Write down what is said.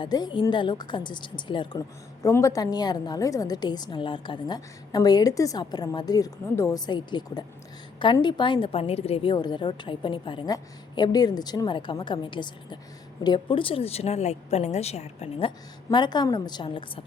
இந்த அளவுக்கு கன்சிஸ்டன்சியில் இருக்கணும். ரொம்ப தண்ணியாக இருந்தாலும் இது வந்து டேஸ்ட் நல்லா இருக்காதுங்க. நம்ம எடுத்து சாப்பிட்ற மாதிரி இருக்கணும், தோசை இட்லி கூட. கண்டிப்பாக இந்த பன்னீர் கிரேவியை ஒரு தடவை ட்ரை பண்ணி பாருங்கள். எப்படி இருந்துச்சுன்னு மறக்காமல் கமெண்ட்டில் சொல்லுங்கள். வீடியோ பிடிச்சிருந்துச்சுன்னா லைக் பண்ணுங்கள், ஷேர் பண்ணுங்கள். மறக்காமல் நம்ம சேனலுக்கு.